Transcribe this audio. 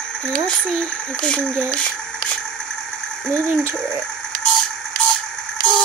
Now let's see if we can get moving turret.